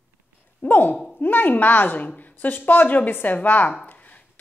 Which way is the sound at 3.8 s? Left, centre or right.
Left.